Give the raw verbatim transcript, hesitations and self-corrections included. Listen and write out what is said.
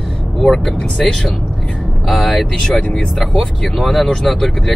Work Compensation. А, это еще один вид страховки, но она нужна только для